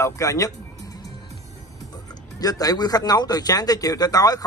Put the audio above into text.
Ok nhất. Với tỷ quý khách nấu từ sáng tới chiều tới tối.